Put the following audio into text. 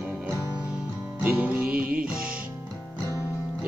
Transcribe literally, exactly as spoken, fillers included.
Ty víš,